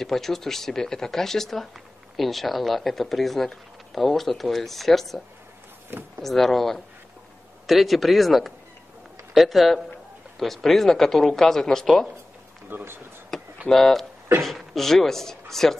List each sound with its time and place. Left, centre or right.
0.0 s speech: centre
5.9 s speech: right
6.2 s speech: centre
12.6 s speech: right
13.3 s a sound: centre
13.7 s speech: centre